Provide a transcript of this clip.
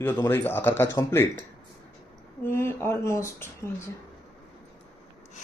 ঠিক আছে, তোমার এই আঁকার কাজ কমপ্লিট? অলমোস্ট।